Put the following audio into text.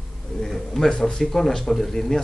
Hombre, zorcico no es polirritmia,